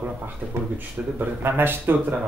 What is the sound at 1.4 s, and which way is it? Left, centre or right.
Speech, right.